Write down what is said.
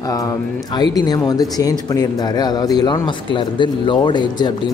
ID நேமை வந்து change பண்ணியிருந்தார். அதாவது எலான் மஸ்க்லேருந்து லார்ட் எட்ஜ் அப்படின்னு.